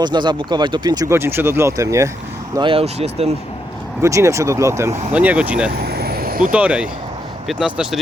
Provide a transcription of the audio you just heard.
Można zabukować do 5 godzin przed odlotem, nie? No a ja już jestem godzinę przed odlotem. No nie godzinę, półtorej. 15:40.